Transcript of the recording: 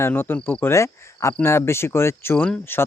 নতুন পুকুরে আপনারা বেশি করে চুন।